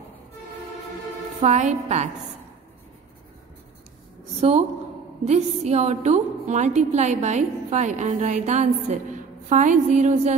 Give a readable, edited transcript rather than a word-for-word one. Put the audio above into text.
5 packs. So this you have to multiply by 5 and write the answer. 5 zeros are